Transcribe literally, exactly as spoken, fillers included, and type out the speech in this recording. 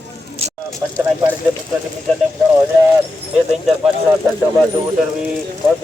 પંચાણું પાંચ પંચ્યાસી પંચાણું ત્રણ હજાર બે ત્રણ ચાર પાંચ છ સાત આઠ નવ બાર ચૌદ અઢાર વીસ.